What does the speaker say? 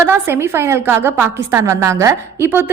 தான் செமிஃபைனலுக்காக பாகிஸ்தான் வந்தாங்க. இப்போ.